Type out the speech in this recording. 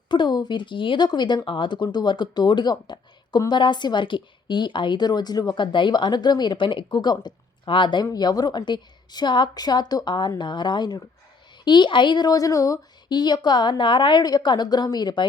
ఎప్పుడు వీరికి ఏదో ఒక విధంగా ఆదుకుంటూ వారికి తోడుగా ఉంటారు. కుంభరాశి వారికి ఈ 5 రోజులు ఒక దైవ అనుగ్రహం వీరిపైన ఎక్కువగా ఉంటుంది. ఆ దైవం ఎవరు అంటే సాక్షాత్తు ఆ నారాయణుడు. ఈ 5 రోజులు ఈ యొక్క నారాయణుడు యొక్క అనుగ్రహం వీరిపైన.